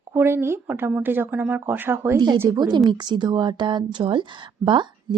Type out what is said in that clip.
করে নিয়ে মোটামুটি যখন আমার কষা হয়ে গেছে দিয়ে দেবো যে মিক্সি ধোয়াটা জল বা।